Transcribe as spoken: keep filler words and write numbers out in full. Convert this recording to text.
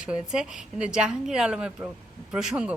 হয়েছে, কিন্তু জাহাঙ্গীর আলমের প্রসঙ্গ।